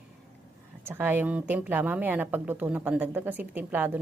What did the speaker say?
At saka yung timpla, mamaya na pagluto na pandagdag kasi timplado.